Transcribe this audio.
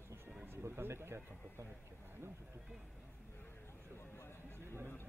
On peut pas mettre 4, on peut pas mettre 4. Non, je peux pas.